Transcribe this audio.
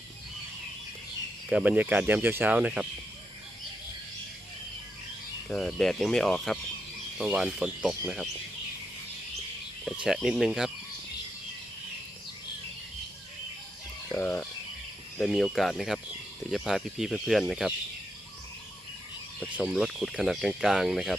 กับบรรยากาศยามเช้าๆนะครับ ก็แดดยังไม่ออกครับ เมื่อวานฝนตกนะครับ ก็แฉะนิดนึงครับ ก็ได้มีโอกาสนะครับเดี๋ยวจะพาพี่ๆเพื่อนๆนะครับ มาชมรถขุดขนาดกลางๆนะครับ